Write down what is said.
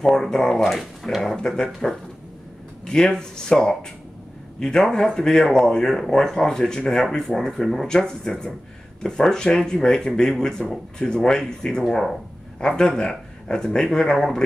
Part that I like. Give thought. You don't have to be a lawyer or a politician to help reform the criminal justice system. The first change you make can be to the way you see the world. I've done that. As the neighborhood I want to